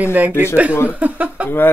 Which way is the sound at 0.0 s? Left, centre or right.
Right.